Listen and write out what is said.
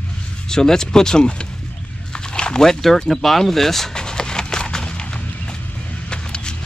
So let's put some wet dirt in the bottom of this.